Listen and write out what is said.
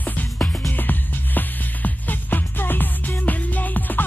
Sentir. Let the bass stimulate.